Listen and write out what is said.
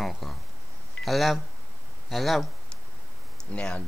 Phone call. Hello? Hello? Now.